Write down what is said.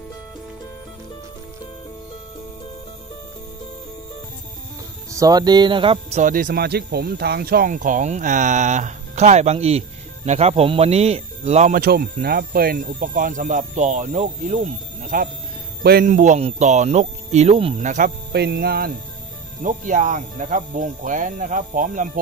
สวัสดีนะครับ สวัสดีสมาชิกผมทางช่องของ ค่ายบางอีนะครับผมวันนี้เรามาชมนะครับเป็นอุปกรณ์สำหรับต่อนกอีลุ่มนะครับ เป็นบ่วงต่อนกอีลุ่มนะครับ เป็นงาน นกยางนะครับบ่วงแขวนนะครับพร้อมลำโพ